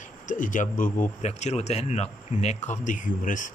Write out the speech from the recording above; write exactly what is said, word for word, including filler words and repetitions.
तो जब वो फ्रैक्चर होता है ना neck of the humerus.